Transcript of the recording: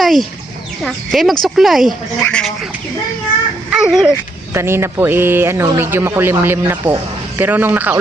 Ay, kay magsuklay. Kanina po eh, ano, medyo makulimlim na po. Pero nung naka